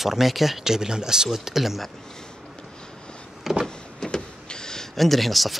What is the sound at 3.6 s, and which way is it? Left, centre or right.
Power windows, centre.